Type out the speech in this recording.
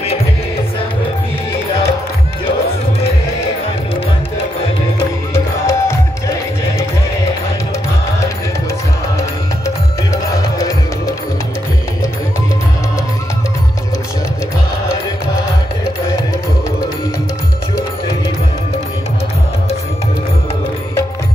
मिटे सब पीरा, जो सुमिरे हनुमत बलबीरा। जय जय जय हनुमान गोसाई, कृपा करो गुरुदेव की नाई। जो शत बार पाठ कर कोई, छूटहि बंदी महासुख होई।